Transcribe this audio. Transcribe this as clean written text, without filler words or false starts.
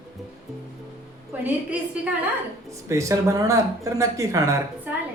Paneer crispy खाणार? Special बनवणार तर नक्की खाणार. चालेल.